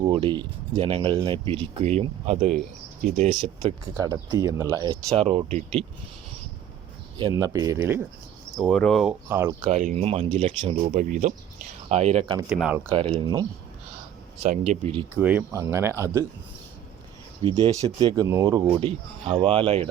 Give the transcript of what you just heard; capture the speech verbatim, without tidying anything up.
കോടി ജനങ്ങളിൽ നിന്ന് പിരിക്കുകയും അത് വിദേശത്തേക്ക് കടത്തി എന്നുള്ള H R O T T എന്ന പേരിൽ ഓരോ ആൾക്കാരിൽ നിന്നും അഞ്ച് ലക്ഷം രൂപ വീതം ആയിരക്കണക്കിന് ആൾക്കാരിൽ നിന്നും സംഖ്യ പിരിക്കുകയും അങ്ങനെ അത് വിദേശത്തേക്ക് നൂറ് കോടി ഹവാല.